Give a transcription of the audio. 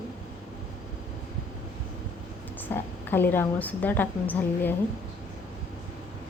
खाली रांगोळीसुद्धा टाकून झालेली आहे.